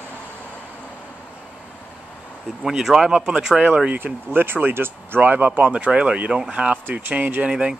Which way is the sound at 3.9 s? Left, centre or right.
Right.